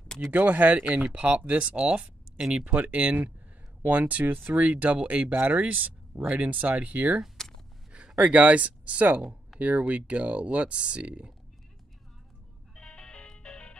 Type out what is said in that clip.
You go ahead and you pop this off and you put in 1, 2, 3 double A batteries right inside here. All right, guys, so here we go. Let's see.